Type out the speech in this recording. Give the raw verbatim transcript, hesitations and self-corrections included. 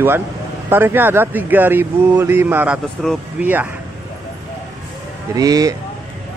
Tarifnya adalah tiga ribu lima ratus rupiah. Jadi.